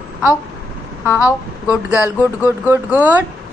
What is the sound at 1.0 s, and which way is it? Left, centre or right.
Speech, centre.